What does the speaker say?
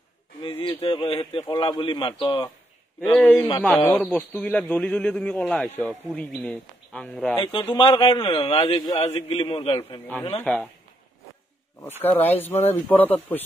তুমি যি এতিয়া সেইতে কলা বুলি মাত, কিবা বুলি এই মাত। মানুহৰ বস্তুবিলাক জ্বলি জ্বলি তুমি কলা হৈছ, পুৰি কিনে আংৰা। সেইটো তোমাৰ কাৰণে নহয়, আজিকালি মোৰ গাৰ্লফ্ৰেণ্ড। আংঠা। নমস্কাৰ ৰাইজ, মানে বিপদ এটাত পৰিছো।